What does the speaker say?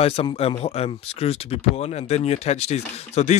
Some screws to be put on, and then you attach these. So these